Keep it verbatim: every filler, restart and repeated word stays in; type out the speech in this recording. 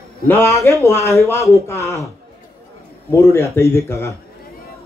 Na wage mũhahĩ wa gũka haha, mũndũ nĩ ateithĩkaga.